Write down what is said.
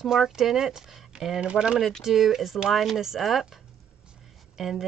Marked in it, and what I'm going to do is line this up and